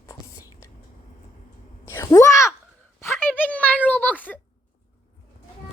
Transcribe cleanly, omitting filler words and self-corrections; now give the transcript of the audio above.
와! 800만 로벅스!